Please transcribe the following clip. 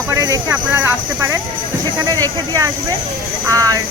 লকারে রেখে আপনারা আসতে পারেন, তো সেখানে রেখে দিয়ে আসবে। আর